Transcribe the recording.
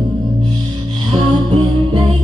I've been.